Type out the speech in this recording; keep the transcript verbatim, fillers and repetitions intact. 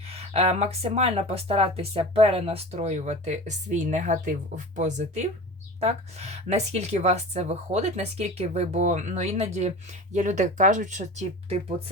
Е, Максимально постаратися перенастроювати свій негатив в позитив. Так? Наскільки у вас це виходить, наскільки ви, бо, ну, іноді є люди, кажуть, що ті, типу, це.